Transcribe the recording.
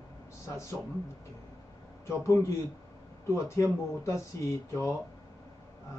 สะสม Cov phooj ywg tuaj thiab mus tab sis cov